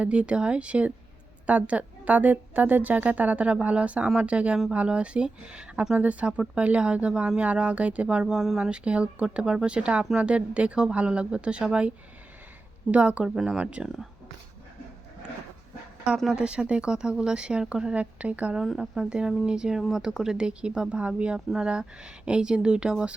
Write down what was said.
দিতে হয়। সে তাদের তাদের জায়গায় তারা তারা ভালো আছে, আমার জায়গায় আমি ভালো আছি। আপনাদের সাপোর্ট পাইলে হয়তো বা আমি আরও আগাইতে পারবো, আমি মানুষকে হেল্প করতে পারবো, সেটা আপনাদের দেখেও ভালো লাগবে। তো সবাই দোয়া করবেন আমার জন্য। আপনাদের সাথে এই কথাগুলো শেয়ার করার একটাই কারণ, আপনাদের আমি নিজের মতো করে দেখি বা ভাবি। আপনারা এই যে 2টা বছর।